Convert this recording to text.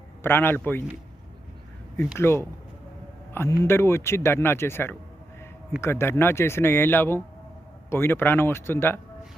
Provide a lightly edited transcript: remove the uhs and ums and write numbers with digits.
ప్రాణాలు పోయింది. ఇంట్లో అందరూ వచ్చి ధర్నా చేశారు. ఇంకా ధర్నా చేసిన ఏం లాభం? పోయిన ప్రాణం వస్తుందా?